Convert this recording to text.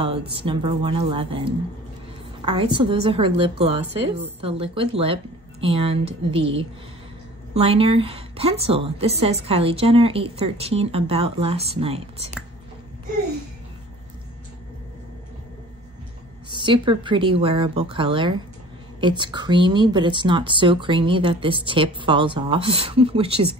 Number 111. All right, so those are her lip glosses, the liquid lip and the liner pencil. This says Kylie Jenner 8/13 about last night. Super pretty wearable color. It's creamy, but it's not so creamy that this tip falls off, which is